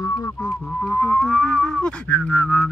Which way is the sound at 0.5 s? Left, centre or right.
Centre.